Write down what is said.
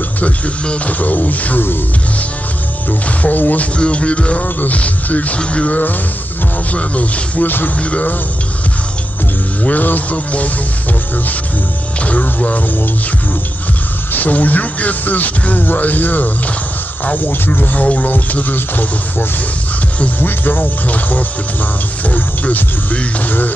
Taking none of those drugs. The four will still be there, the sticks will be there, you know what I'm saying? The switch will be there. But where's the motherfucking screw? Everybody wants a screw. So when you get this screw right here, I want you to hold on to this motherfucker. Cause we gon' come up in 9-4, you best believe that.